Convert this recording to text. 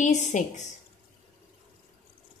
C6.